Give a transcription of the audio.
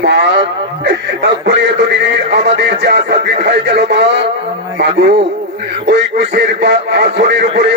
মা, তাহলে এতদিনের আমাদের যে আশা বৃথায় গেল মা। মাগো, ওই কুশের আসনের উপরে।